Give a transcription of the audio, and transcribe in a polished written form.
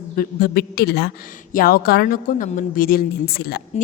ಬಿಟ್ಟಿಲ್ಲ, ಯಾವ ಕಾರಣಕ್ಕೂ ನಮ್ಮನ್ನು ಬೀದಿಲಿ ನಿಲ್ಲಿಸಿಲ್ಲ.